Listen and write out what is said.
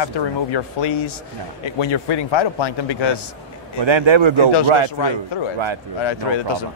Have to remove your fleas when you're feeding phytoplankton because Well, then they will go right through it. Right through it. Right through it. It doesn't.